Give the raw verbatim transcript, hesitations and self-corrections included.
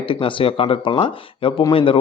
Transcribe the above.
Hitech நர்சரியை contact பண்ணலாம். எப்போவுமே இந்த.